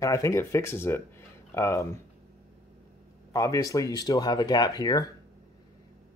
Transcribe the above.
And I think it fixes it. Obviously, you still have a gap here.